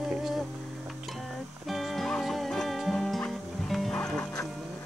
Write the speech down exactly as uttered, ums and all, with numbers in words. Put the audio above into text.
Paste up. I, I just made myself a cup of tea. Talk to you in a minute.